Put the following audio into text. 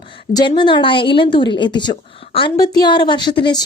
ജന്മനാടായ ഇലന്തൂരിൽ എത്തിച്ചു. 56 വർഷത്തിന്.